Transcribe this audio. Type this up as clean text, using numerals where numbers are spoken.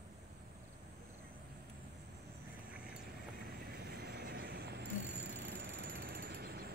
(no speech)